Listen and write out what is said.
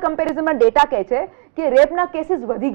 કમ્પેરિઝનમાં data કહે છે કે રેપના કેસીસ વધી.